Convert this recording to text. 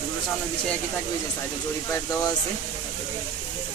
এগুলো সামনে পিছিয়ে একই থাকবে, যে সাইডে জরি পাইপ দেওয়া আছে।